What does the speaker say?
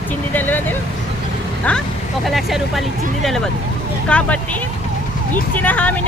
ఇచ్చింది తెలియదు, 1 లక్ష రూపాయలు ఇచ్చింది తెలియదు. కాబట్టి ఇచ్చిన హామీని.